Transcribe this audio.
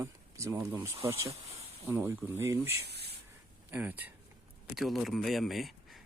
Bizim aldığımız parça ona uygun değilmiş. Evet. Videolarımı beğenmeyi,